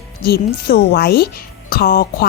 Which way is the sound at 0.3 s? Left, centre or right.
Left.